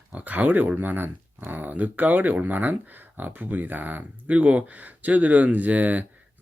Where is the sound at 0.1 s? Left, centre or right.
Right.